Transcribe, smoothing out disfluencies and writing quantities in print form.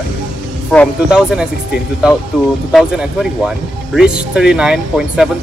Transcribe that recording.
From 2016 to 2021 reached 39.7.